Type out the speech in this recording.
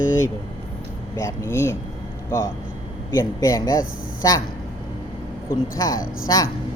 ย แบบนี้ก็เปลี่ยนแปลงและสร้างคุณค่าสร้าง